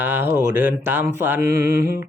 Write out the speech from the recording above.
าวเดินตามฝัน